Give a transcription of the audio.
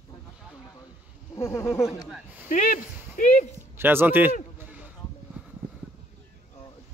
Tips! Tips! Cseh Zonti.